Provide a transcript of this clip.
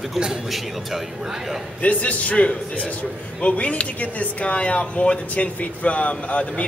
The Google machine will tell you where to go. This is true. This is true. Well, we need to get this guy out more than 10 feet from the meter.